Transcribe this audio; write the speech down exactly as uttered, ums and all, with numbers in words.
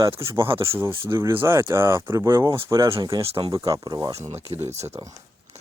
Короче, багато що сюди влізають, а при бойовому спорядженні, звісно, там Б К переважно накидується там.